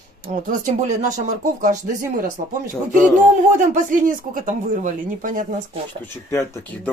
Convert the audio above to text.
Вот, у нас тем более наша морковка аж до зимы росла, помнишь? Мы перед Новым годом последние сколько там вырвали, непонятно сколько. Штучек 5 таких.